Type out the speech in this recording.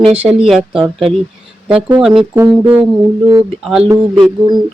মেশালি এক তরকারি। দেখো আমি কুমড়ো, মূলো, আলু, বেগুন।